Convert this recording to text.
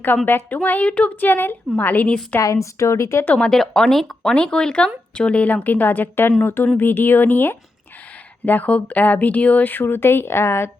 Welcome back to my YouTube channel Malini's time স্টোরিতে তোমাদের অনেক অনেক welcome. চলে এলাম কিন্তু আজ একটা নতুন ভিডিও নিয়ে। দেখো, ভিডিও শুরুতেই।